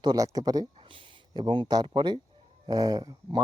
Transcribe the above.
লাগতে পারে। এবং তারপরে।